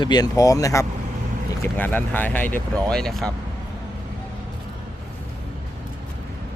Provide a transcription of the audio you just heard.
ทะเบียนพร้อมนะครับ นี่เก็บงานด้านท้ายให้เรียบร้อยนะครับ